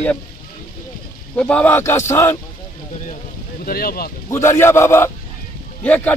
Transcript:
ये कोई बाबा का स्थान, गुदरिया बाबा, ये।